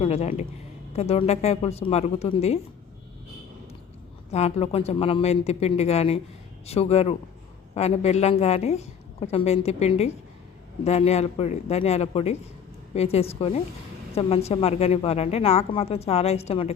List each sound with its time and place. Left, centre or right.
0.0 s a woman's voice: left
4.3 s a woman's voice: left